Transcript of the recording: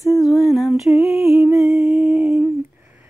This is when I'm dreaming.